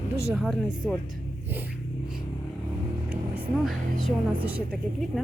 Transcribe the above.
Дуже гарний сорт. Ось, ну, що у нас ще таке квітне?